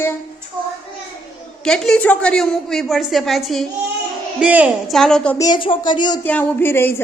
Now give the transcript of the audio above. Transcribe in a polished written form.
કેટલી છોકરીઓ મૂકવી પડશે પાછી? બે. ચાલો, તો બે છોકરીઓ ત્યાં ઊભી રહી.